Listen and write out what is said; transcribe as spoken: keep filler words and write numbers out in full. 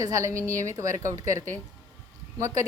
झालं मी नियमित वर्कआउट करते. मग कधी.